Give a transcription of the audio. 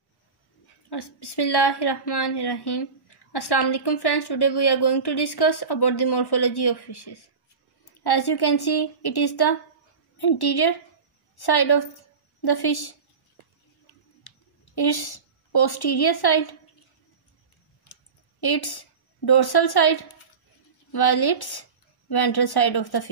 Bismillahirrahmanirrahim. Assalamu alaikum friends, today we are going to discuss about the morphology of fishes. As you can see, it is the anterior side of the fish, its posterior side, its dorsal side, while its ventral side of the fish.